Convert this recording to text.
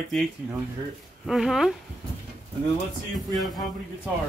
The 1800. Mm-hmm. And then let's see if we have how many guitars.